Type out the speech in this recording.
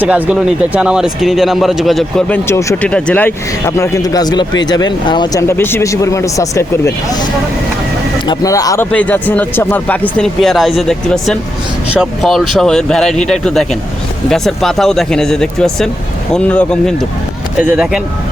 গাছগুলো নিতে চান আমার স্ক্রিনে দেওয়া নাম্বারে যোগাযোগ করবেন। 64টা জেলায় আপনারা কিন্তু গাছগুলো পেয়ে যাবেন। আর আমার চ্যানেলটা বেশি বেশি পরিমাণে সাবস্ক্রাইব করবেন। আপনারা আরও পেয়ে যাচ্ছেন হচ্ছে আপনার পাকিস্তানি পেয়ারা। এই যে দেখতে পাচ্ছেন সব ফল সহ, এর ভ্যারাইটিটা একটু দেখেন, গাছের পাতাও দেখেন, এই যে দেখতে পাচ্ছেন অন্যরকম কিন্তু। এই যে দেখেন।